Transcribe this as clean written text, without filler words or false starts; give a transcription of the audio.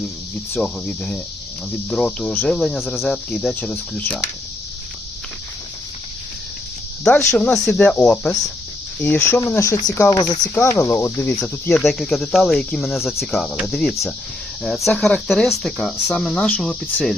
Від дроту живлення з розетки йде через включатель. Далі в нас іде опис. І що мене ще цікаво зацікавило, от дивіться, тут є декілька деталей, які мене зацікавили. Дивіться, це характеристика саме нашого підсилювача.